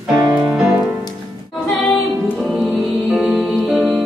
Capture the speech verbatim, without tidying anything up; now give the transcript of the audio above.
Maybe.